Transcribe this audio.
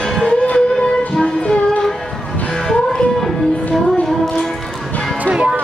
记忆的长久，我给你所有。